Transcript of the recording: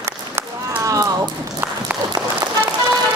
Wow.